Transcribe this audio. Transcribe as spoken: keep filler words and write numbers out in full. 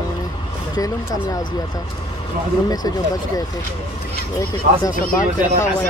चेलुम का न्याज दिया था, उनमें से जो बच गए थे तो एक एक रुपया संभाल के रखा हुआ है।